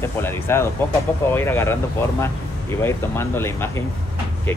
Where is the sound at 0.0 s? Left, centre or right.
Centre.